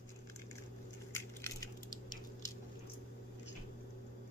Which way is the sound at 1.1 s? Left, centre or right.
Centre.